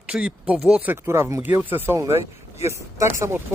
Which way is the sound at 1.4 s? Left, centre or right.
Right.